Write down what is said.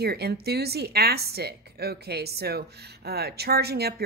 You're enthusiastic. Okay, so charging up your